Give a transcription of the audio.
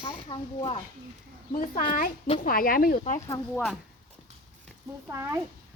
ใต้คางวัว มือซ้าย มือขวาย้ายมาอยู่ใต้คางวัว มือซ้าย